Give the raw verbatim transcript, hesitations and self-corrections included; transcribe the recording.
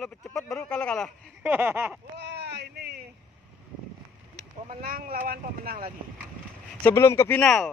Lebih cepat baru kalah-kalah. Wah, ini pemenang lawan pemenang lagi. Sebelum ke final.